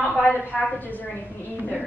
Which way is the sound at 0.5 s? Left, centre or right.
Centre.